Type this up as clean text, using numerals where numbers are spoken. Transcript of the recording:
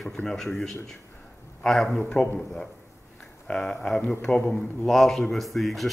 For commercial usage. I have no problem with that. I have no problem largely with the existing